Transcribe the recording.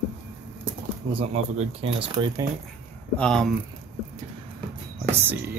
Who doesn't love a good can of spray paint? Let's see.